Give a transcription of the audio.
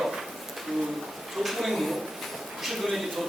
그 족구행로 부실 금액이 더.